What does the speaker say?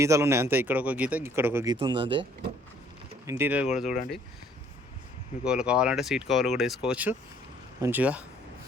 గీతలు ఉన్నాయి అంతే. ఇక్కడ ఒక గీత, ఇక్కడ ఒక గీత ఉంది అంతే. ఇంటీరియర్ కూడా చూడండి. మీకు వాళ్ళు కావాలంటే సీట్ కవర్లు కూడా వేసుకోవచ్చు మంచిగా.